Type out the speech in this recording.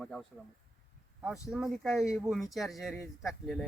औषधामध्ये? औषधामध्ये काय भूमी चार्जर टाकलेलं आहे.